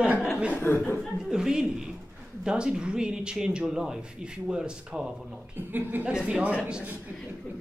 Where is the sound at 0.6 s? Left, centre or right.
Left.